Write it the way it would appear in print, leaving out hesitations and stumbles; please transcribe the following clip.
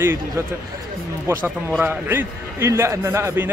العيد وجات مباشرة وراء العيد، الا اننا أبينا.